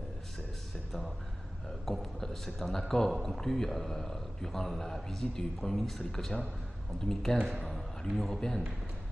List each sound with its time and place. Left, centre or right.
1.9 s a man's voice: centre